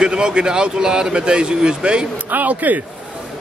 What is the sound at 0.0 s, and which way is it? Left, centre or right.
A man's voice, right.